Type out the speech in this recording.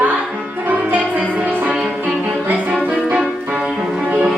Крутяться сніжинки, білесенькі.